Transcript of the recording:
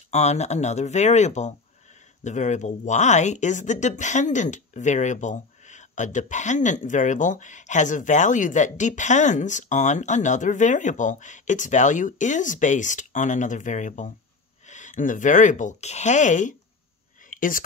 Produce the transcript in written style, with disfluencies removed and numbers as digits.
on another variable. The variable y is the dependent variable. A dependent variable has a value that depends on another variable. Its value is based on another variable. And the variable k is